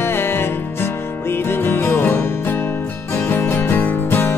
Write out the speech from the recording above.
Leaving New York.